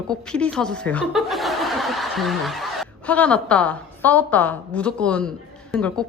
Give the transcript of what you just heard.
꼭 피리 사주세요. 정말. 화가 났다, 싸웠다, 무조건 걸 꼭.